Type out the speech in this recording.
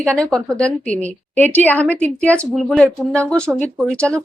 গানেও কণ্ঠ দেন তিনি। এটি আহমেদ ইমতিয়াজ বুলবুলের পূর্ণাঙ্গ সঙ্গীত পরিচালক।